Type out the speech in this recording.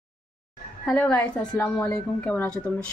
Hello guys, আসসালামু আলাইকুম। কেমন আছো তোমরা?